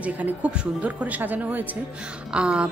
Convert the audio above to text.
যেখানে খুব সুন্দর করে সাজানো হয়েছে।